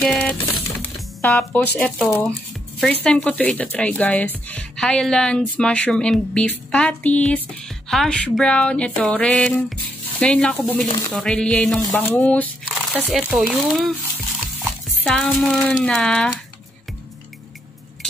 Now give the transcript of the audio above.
Nuggets. Tapos, ito. First time ko to ito try, guys. Highlands mushroom and beef patties. Hash brown. Ito rin. Ngayon lang ako bumili nito. Relyenong bangus. Tapos, ito yung salmon na.